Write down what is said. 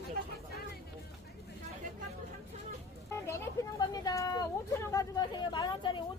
내내 피는 겁니다. 5,000원 가져가세요. 10,000원짜리.